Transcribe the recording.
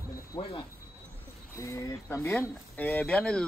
De la escuela. También vean el